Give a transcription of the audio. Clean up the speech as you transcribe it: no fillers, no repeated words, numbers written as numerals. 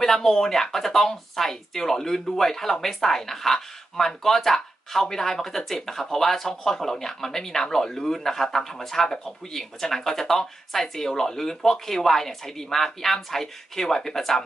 เวลาโมเนี่ยก็จะต้องใส่เจลหล่อลื่นด้วย ถ้าเราไม่ใส่นะคะ มันก็จะเข้าไม่ได้มันก็จะเจ็บนะคะ เพราะว่าช่องคลอดของเราเนี่ยมันไม่มีน้ำหล่อลื่นนะคะ ตามธรรมชาติแบบของผู้หญิง เพราะฉะนั้นก็จะต้องใส่เจลหล่อลื่น พวก KY เนี่ยใช้ดีมาก พี่อ้ำใช้ KY เป็นประจำ